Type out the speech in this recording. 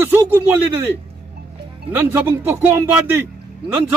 څوک هم ولې نه دی. نن زمونږ په قوم باندې، نن.